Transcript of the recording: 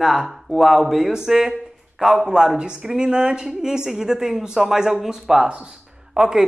O A, o B e o C, calcular o discriminante e em seguida temos só mais alguns passos. Ok,